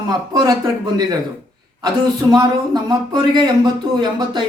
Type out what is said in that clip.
ನಮ್ಮ ಅಪ್ಪವ್ರ ಹತ್ರಕ್ಕೆ ಬಂದಿದೆ ಅದು. ಅದು ಸುಮಾರು ನಮ್ಮ ಅಪ್ಪವರಿಗೆ 80-85.